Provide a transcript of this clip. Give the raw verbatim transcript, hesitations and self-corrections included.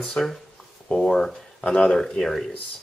Cancer or another Aries.